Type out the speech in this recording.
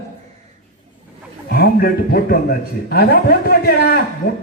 Omelette போட்டு வந்தாச்சு. அதான் போட்டு வண்டியாடா.